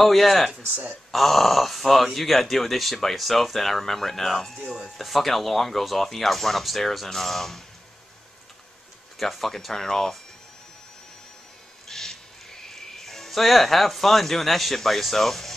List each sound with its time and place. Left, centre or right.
0.0 s speech: centre
9.2 s speech: centre
11.9 s owl: centre
12.6 s speech: centre